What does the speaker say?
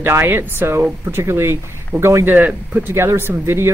Diet. So particularly, we're going to put together some videos.